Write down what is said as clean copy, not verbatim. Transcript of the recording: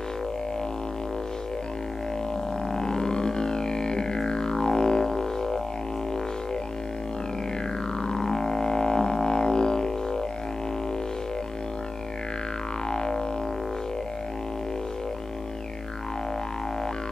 (no speech)